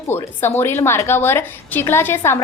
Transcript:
समोरील मार्गावर चिखलाचे साम्राज्य.